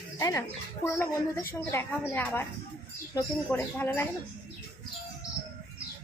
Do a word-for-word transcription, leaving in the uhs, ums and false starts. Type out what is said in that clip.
তাই না? পুরোনো বন্ধুদের সঙ্গে দেখা হলে আবার নতুন করে ভালো লাগে না?